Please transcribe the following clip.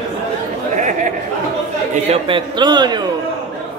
Esse é o Petrônio.